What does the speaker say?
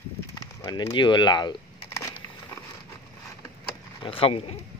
Và nó vừa lợ, không.